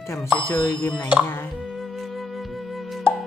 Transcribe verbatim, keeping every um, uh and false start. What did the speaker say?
Theo mình sẽ chơi game này nha.